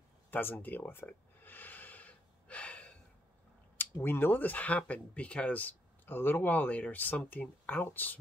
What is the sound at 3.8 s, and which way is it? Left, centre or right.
Speech, left.